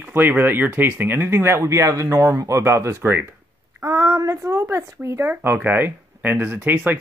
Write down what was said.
Flavor that you're tasting? Anything that would be out of the norm about this grape? It's a little bit sweeter. Okay. And does it taste like